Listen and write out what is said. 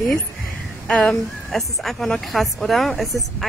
Es ist einfach nur krass, oder? Es ist